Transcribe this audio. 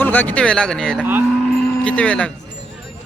मुलगा किती वेळ लागेल यायला? किती वेळ लागेल?